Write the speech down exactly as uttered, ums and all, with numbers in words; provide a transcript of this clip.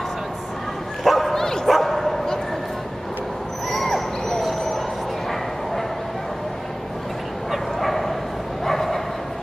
So it's Nice. That's good.